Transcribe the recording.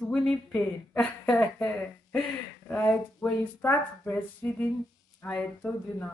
Weaning pain. Right? When you start breastfeeding, I told you now.